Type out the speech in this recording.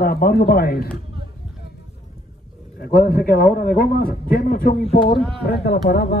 Mario Báez. Recuérdense que a la hora de gomas, Jemerson Import frente a la parada.